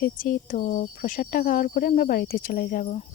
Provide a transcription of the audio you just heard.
এসেছি, তো প্রসাদটা খাওয়ার পরে আমরা বাড়িতে চলে যাব।